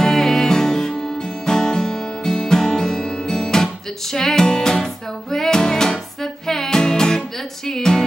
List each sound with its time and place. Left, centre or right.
0.0 s music: centre